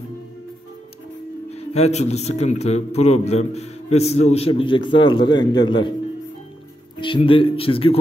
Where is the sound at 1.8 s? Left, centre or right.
Left.